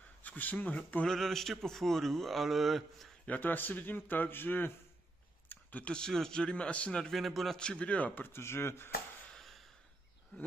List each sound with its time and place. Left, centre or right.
0.2 s speech: left
1.0 s a man's voice: centre
3.3 s a man's voice: left
5.5 s a sound: left
5.9 s a man's voice: centre
7.1 s a man's voice: centre
7.5 s a man's voice: centre
8.3 s speech: left